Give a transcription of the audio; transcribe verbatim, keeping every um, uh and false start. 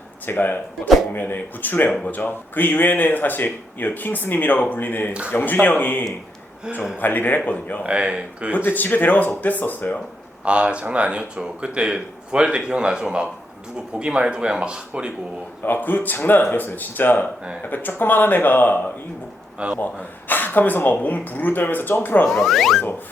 제가 어떻게 보면 구출해 온 거죠. 그 이후에는 사실 이 킹스님이라고 불리는 영준이 형이 좀 관리를 했거든요. 에이, 그 그때 집에 데려가서 어땠었어요? 아, 장난 아니었죠. 그때 구할 때 기억나죠. 막 누구 보기만 해도 그냥 막 핫거리고. 아, 그 장난 아니었어요. 진짜 네. 약간 조그만한 애가 이 뭐 아, 막 네. 학 하면서 막 몸 부르르 떨면서 점프를 하더라고요. 그래서.